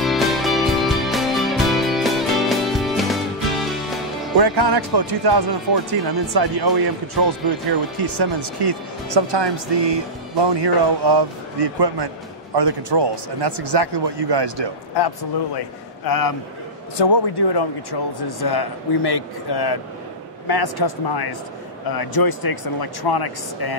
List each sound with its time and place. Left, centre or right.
0.0 s music: centre
4.4 s speech: right
8.0 s speech: right
15.0 s speech: left